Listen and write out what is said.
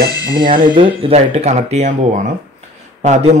അപ്പം ഞാനിത് ഇതായിട്ട് കണക്ട് ചെയ്യാൻ പോവാണ്. ആദ്യം.